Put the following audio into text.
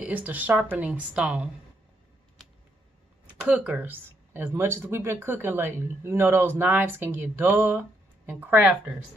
It's the sharpening stone. Cookers. As much as we've been cooking lately, you know those knives can get dull. And crafters.